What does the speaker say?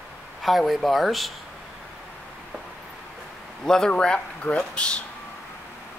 Highway bars, leather wrapped grips.